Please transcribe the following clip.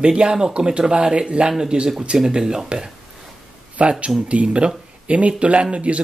Vediamo come trovare l'anno di esecuzione dell'opera. Faccio un timbro e metto l'anno di esecuzione.